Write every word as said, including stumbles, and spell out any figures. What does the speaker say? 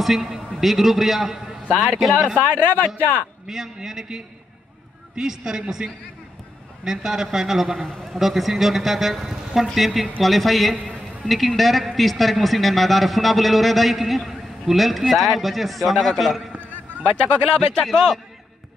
Singh D group रिया side खिलाओ side रे बच्चा। मियांग यानी कि तीस तारीख मुसिंग नेंतारे फाइनल होगा ना और किसिंग जो नेता ते कौन टीम की क्वालिफाई है निकिंग डायरेक्ट तीस तारीख मुसिंग ने मैदान फुना बुलेलो रे दाई किंग बुलेल किंग चलो बच्चे छोटा को खिलाओ बच्चा को खिलाओ बच्चा को।